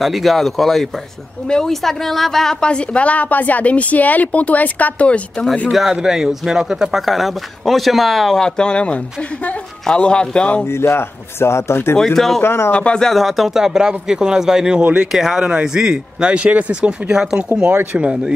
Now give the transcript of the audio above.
Tá ligado? Cola aí, parça. O meu Instagram lá, vai lá, rapaziada, mcl.s14. Tamo junto. Tá ligado, velho. Os menor canta pra caramba. Vamos chamar o Ratão, né, mano? Alô, Ratão. Família, oficial Ratão tem vídeo no meu canal. Rapaziada, o Ratão tá bravo porque quando nós vai no rolê, que é raro nós ir, nós chega, vocês confundem Ratão com morte, mano.